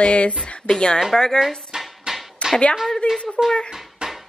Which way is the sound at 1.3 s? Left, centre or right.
Centre.